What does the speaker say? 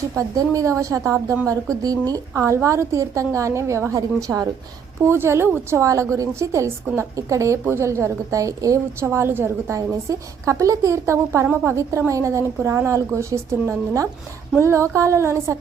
18వ శతాబ్దం వరకు దీన్ని ఆళ్వారు తీర్థంగానే వ్యవహరించారు. పూజలు, ఉత్సవాల గురించి తెలుసుకుందాం. ఇక్కడ ఏ పూజలు జరుగుతాయి, ఏ ఉత్సవాలు జరుగుతాయి అనేసి. కపిల తీర్థము పరమ పవిత్రమైనదని పురాణాలు ఘోషిస్తున్నందున ముల్లోకాలలోని